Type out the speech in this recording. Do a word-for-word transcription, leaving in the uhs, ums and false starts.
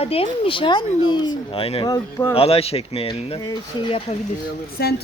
Bademmiş anne. Aynen. Bak bak. Al Ayşe ekmeği elinden. Ee, şey yapabilir. Sen.